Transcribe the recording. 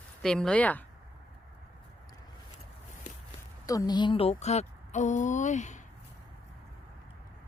เต็มเลยอ่ะ ต้นนี้แฮงดกคัก โอ้ย